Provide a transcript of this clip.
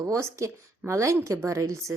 Воски маленьке барильце.